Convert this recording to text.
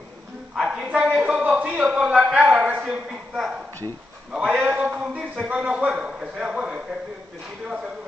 Aquí están estos dos tíos con la cara recién pintada. Sí. No vayan a confundirse con los jueves, aunque sea jueves, que al principio va a ser lunes.